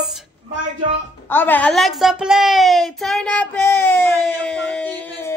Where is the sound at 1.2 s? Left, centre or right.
Centre.